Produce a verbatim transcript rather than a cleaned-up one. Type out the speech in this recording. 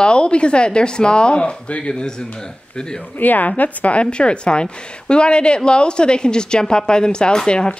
Low because they're small. That's how big it is in the video. Yeah, that's fine. I'm sure it's fine. We wanted it low so they can just jump up by themselves. They don't have to.